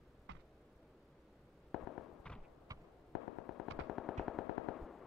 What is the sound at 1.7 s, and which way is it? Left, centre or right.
Fireworks, centre.